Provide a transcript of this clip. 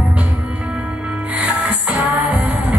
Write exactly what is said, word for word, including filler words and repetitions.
'Cause I